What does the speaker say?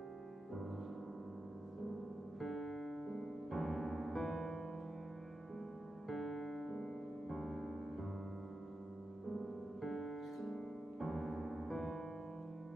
(no speech)